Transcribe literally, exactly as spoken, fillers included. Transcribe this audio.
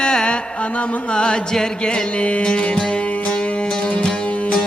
Anamın acer gelini.